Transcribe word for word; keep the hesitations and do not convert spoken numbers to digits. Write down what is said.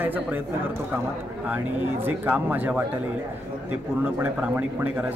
राहायचा प्रयत्न करतो कामात आणि जे काम माझ्या वाट्याला येईल ते पूर्णपणे प्रामाणिकपणे करायचा.